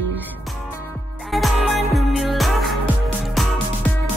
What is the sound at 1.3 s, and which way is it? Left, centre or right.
Music, centre.